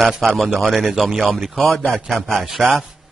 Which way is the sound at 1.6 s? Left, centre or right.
Centre.